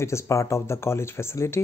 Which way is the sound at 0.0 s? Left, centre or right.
Left.